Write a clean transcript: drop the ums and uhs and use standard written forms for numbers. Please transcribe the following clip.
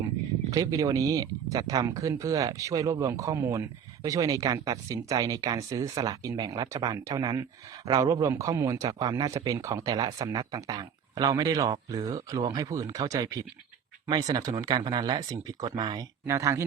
คลิปวิดีโอนี้จัดทำขึ้นเพื่อช่วยรวบรวมข้อมูล เพื่อช่วยในการตัดสินใจในการซื้อสลากกินแบ่งรัฐบาลเท่านั้น เรารวบรวมข้อมูลจากความน่าจะเป็นของแต่ละสำนักต่างๆ เราไม่ได้หลอกหรือลวงให้ผู้อื่นเข้าใจผิด ไม่สนับสนุนการพนันและสิ่งผิดกฎหมาย แนวทางที่